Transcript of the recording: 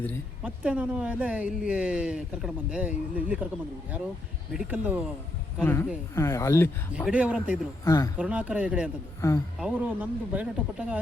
ಮತ್ತೆ ನಾನು ಅಲ್ಲೇ ಇಲ್ಲಿ ಕರ್ಕೊಂಡು ಬಂದೆ. ಇಲ್ಲಿ ಕರ್ಕೊಂಡ್ಬಂದ್ರು ಯಾರು ಮೆಡಿಕಲ್ ಕಾಲೇಜ್ಗೆ. ಅಲ್ಲಿ ಹೆಗಡೆ ಅವರಂತ ಇದ್ರು, ಕರುಣಾಕರ ಹೆಗಡೆ ಅಂತಂದು. ಅವರು ನಂದು ಬಯೋಡಾಟಾ ಕೊಟ್ಟಾಗ.